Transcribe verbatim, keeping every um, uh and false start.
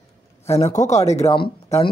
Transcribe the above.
An echocardiogram done.